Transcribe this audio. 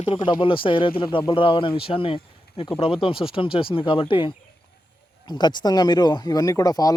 రైతులకు డబ్బులు వస్తాయి, ఏ రైతులకు డబ్బులు రావనే విషయాన్ని మీకు ప్రభుత్వం స్పష్టం చేసింది. కాబట్టి ఖచ్చితంగా మీరు ఇవన్నీ కూడా ఫాలో.